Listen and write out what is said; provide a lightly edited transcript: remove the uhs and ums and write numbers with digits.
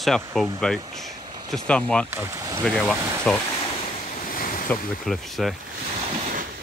Southbourne Beach. Just done a video up the top of the cliffs there.